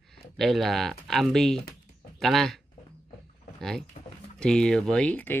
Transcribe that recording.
Đây là Ambi Cana. Đấy. Thì với cái